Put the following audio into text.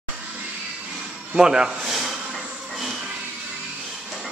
Come on now.